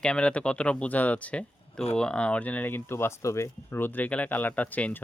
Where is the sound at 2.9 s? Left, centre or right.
Left.